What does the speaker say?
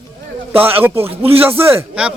তা এখন পুলিশ আছে? হ্যাঁ।